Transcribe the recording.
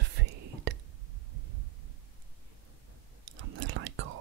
Feed. And they're like all.